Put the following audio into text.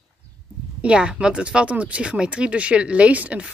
Ja, want het valt onder psychometrie, dus je leest een